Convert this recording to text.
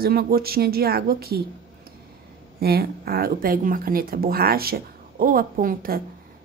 Uma gotinha de água aqui, né? Eu pego uma caneta borracha ou a ponta.